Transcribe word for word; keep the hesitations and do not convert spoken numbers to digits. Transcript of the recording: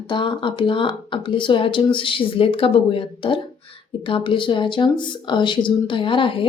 आता आपला आपले सोया चंक्स शिजलेत का बघूयात. तर इथं आपले सोया चंक्स शिजून तयार आहेत.